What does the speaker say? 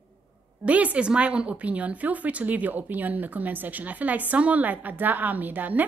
This is my own opinion. Feel free to leave your opinion in the comment section. I feel like someone like Ada Ameh that